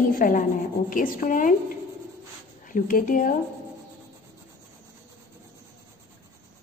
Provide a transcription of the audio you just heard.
नहीं फैलाना है। Okay student, look at here.